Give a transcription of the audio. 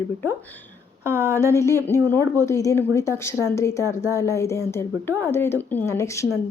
ಹೇಳ್ಬಿಟ್ಟು ನಾನಿಲ್ಲಿ ನೀವು ನೋಡ್ಬೋದು, ಇದೇನು ಗುಣಿತಾಕ್ಷರ ಅಂದರೆ ಈ ಥರ ಅರ್ಧ ಎಲ್ಲ ಇದೆ ಅಂತ ಹೇಳ್ಬಿಟ್ಟು. ಆದರೆ ಇದು ನೆಕ್ಸ್ಟ್ ನಾನು.